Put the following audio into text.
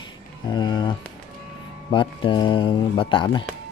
Bát 38 này.